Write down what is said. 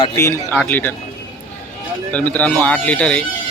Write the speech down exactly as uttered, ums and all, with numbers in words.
तीन आठ लिटर. तर मित्रांनो, आठ लिटर आहे.